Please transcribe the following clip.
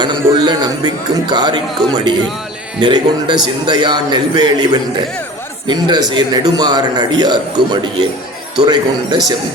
கணம்புல்ல நம்பிக்கும் காரிக்கும் அடியேன். நிறைகொண்ட சிந்தையான் நெல்வேலி வென்ற நின்ற சீர் நெடுமாறன் அடியார்க்கும் அடியேன். துறை கொண்ட.